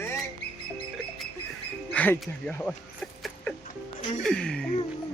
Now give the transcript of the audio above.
आईच्या गावात.